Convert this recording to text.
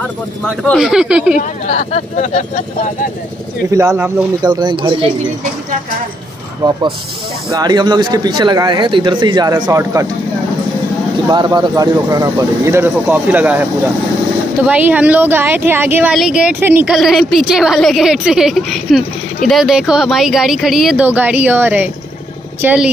फिलहाल हम लोग निकल रहे हैं घर के लिए वापस। गाड़ी हम लोग इसके पीछे लगाए हैं तो इधर से ही जा रहे हैं शॉर्टकट, कि बार बार गाड़ी रोकना ना पड़े। इधर देखो कॉफ़ी लगा है पूरा। तो भाई हम लोग आए थे आगे वाले गेट से, निकल रहे हैं पीछे वाले गेट से। इधर देखो हमारी गाड़ी खड़ी है, दो गाड़ी और है। चलिए।